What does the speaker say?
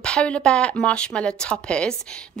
Polar bear marshmallow toppers.